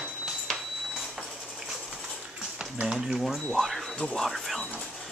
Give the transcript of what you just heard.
The man who wanted water from the water fountain.